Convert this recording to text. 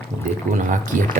দেখুন কি একটা।